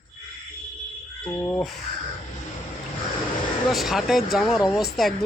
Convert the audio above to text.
তো পুরো শার্টের জামার অবস্থা একদম।